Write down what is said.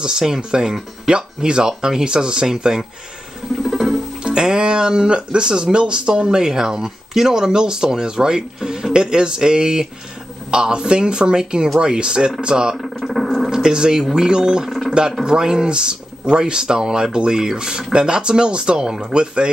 The same thing. Yep, he's out. I mean, he says the same thing. And this is Millstone Mayhem. You know what a millstone is, right? It is a thing for making rice. It is a wheel that grinds rice down, I believe. And that's a millstone with a